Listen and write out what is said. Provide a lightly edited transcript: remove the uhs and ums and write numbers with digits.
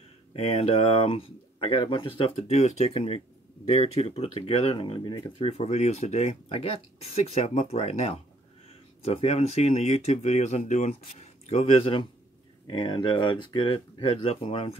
And I got a bunch of stuff to do. It's taking me a day or two to put it together, and I'm going to be making 3 or 4 videos today. I got 6 of them up right now. So if you haven't seen the YouTube videos I'm doing, go visit them and just get a heads up on what I'm